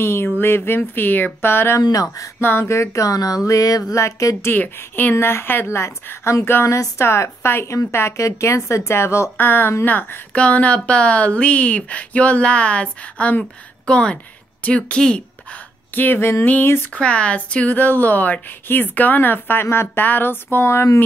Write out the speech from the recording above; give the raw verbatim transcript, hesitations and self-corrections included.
Live in fear, but I'm no longer gonna live like a deer in the headlights. I'm gonna start fighting back against the devil. I'm not gonna believe your lies. I'm going to keep giving these cries to the Lord. He's gonna fight my battles for me.